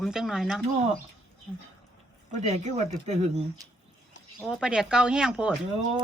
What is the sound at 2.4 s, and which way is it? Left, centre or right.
Speech, right.